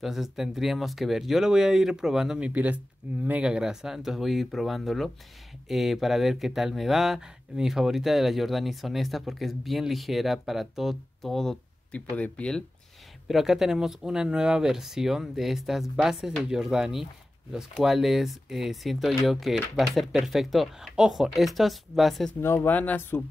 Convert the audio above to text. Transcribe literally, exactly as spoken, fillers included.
Entonces tendríamos que ver. Yo lo voy a ir probando, mi piel es mega grasa, entonces voy a ir probándolo eh, para ver qué tal me va. Mi favorita de la Giordani son estas porque es bien ligera para todo, todo tipo de piel. Pero acá tenemos una nueva versión de estas bases de Giordani, los cuales eh, siento yo que va a ser perfecto. Ojo, estas bases no van a